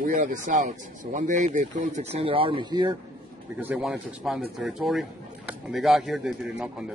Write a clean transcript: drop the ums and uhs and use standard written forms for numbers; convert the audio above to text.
We are the south. So one day they told to send their army here because they wanted to expand their territory. When they got here, they didn't knock on the